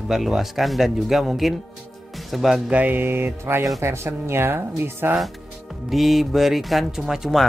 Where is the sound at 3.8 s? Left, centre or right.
Right.